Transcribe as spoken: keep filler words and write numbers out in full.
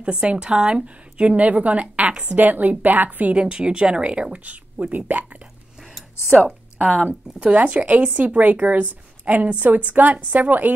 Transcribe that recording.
At the same time, you're never gonna accidentally backfeed into your generator, which would be bad. So, um, so that's your A C breakers. And so it's got several A